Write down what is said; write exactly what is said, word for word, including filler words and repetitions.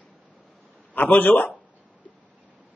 આપો જવાબ.